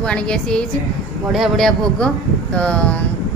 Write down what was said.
ଆଣିକି ଆସିଯାଇଛି, ବଢ଼ିଆ ବଢ଼ିଆ ଭୋଗ ତ।